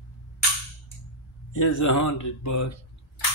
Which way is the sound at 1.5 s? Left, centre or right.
Left.